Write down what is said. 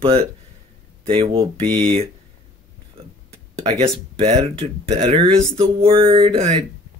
But they will be, I guess, better is the word. I